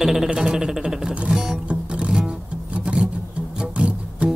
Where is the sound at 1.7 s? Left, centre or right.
Centre.